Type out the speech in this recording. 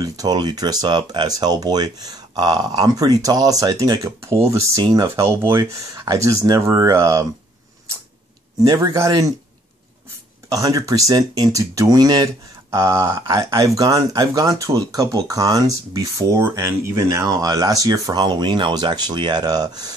Totally dress up as Hellboy. I'm pretty tall, so I think I could pull the scene of Hellboy. I just never got in 100% into doing it. I've gone to a couple of cons before, and even now. Last year for Halloween, I was actually at a